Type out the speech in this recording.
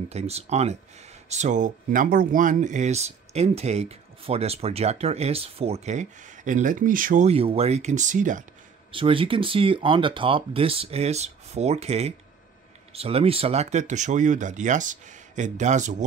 Things on it. So number one is intake for this projector is 4K, and let me show you where you can see that. So as you can see on the top, this is 4K. So let me select it to show you that yes, it does work.